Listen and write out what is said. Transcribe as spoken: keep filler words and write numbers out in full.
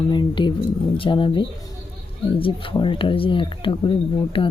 কমেন্টে জানাবে। এই যে ফলটার যে একটা করে বোটা।